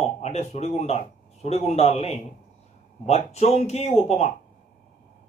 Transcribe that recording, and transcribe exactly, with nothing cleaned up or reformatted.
అంటే సుడిగుండాలు, సుడిగుండాలని బచ్చోంకి ఉపమ.